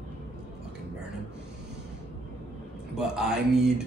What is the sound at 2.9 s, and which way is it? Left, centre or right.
Speech, centre.